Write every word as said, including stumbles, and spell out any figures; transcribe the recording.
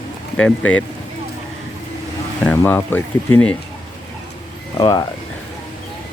แดนเปรต อ่ามาเปิดคลิปที่นี่ เพราะว่า